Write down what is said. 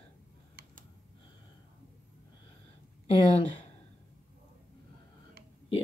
And yeah.